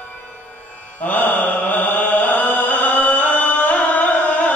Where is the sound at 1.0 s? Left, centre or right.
Left.